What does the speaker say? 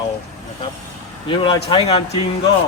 นะครับนี่เวลาใช้งานจริงก็